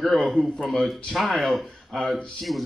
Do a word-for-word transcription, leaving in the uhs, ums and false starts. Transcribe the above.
Girl who from a child, uh, she was.